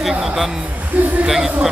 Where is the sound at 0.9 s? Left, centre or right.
Right.